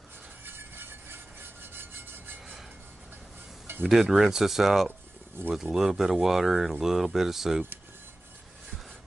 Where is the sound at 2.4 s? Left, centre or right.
Centre.